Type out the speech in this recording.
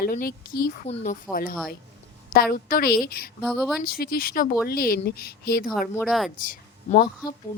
পালনে কি পুণ্য ফল হয়? তার উত্তরে ভগবান শ্রীকৃষ্ণ বললেন, হে ধর্মরাজ, মহাপুণ্য।